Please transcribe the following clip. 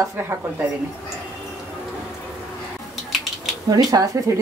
ಸಾಸಿವೆ ಹಾಕ್ಕೊಳ್ತಾ ಇದ್ದೀನಿ. ನೋಡಿ, ಸಾಸಿವೆ.